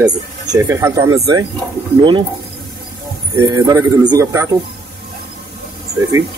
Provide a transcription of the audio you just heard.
نازل. شايفين حالته عامله إزاي؟ لونه، درجه اللزوجه بتاعته، شايفين؟